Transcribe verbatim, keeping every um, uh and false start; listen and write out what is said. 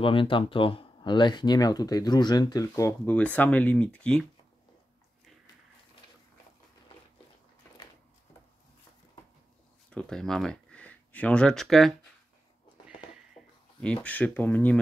Pamiętam, to Lech nie miał tutaj drużyn, tylko były same limitki. Tutaj mamy książeczkę i przypomnimy.